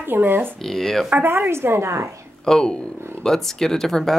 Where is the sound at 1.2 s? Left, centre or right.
Right.